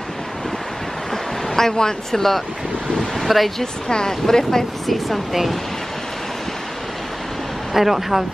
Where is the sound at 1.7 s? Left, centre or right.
Left.